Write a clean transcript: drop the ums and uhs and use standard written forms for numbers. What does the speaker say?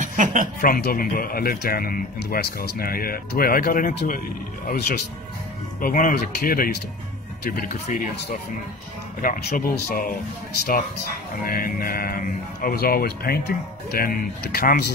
From Dublin, but I live down in the West Coast now, yeah. The way I got into it, I was just, well, when I was a kid, I used to do a bit of graffiti and stuff, and I got in trouble, so I stopped. And then I was always painting. Then the canvases